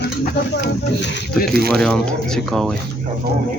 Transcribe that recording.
Такий варіант цікавий.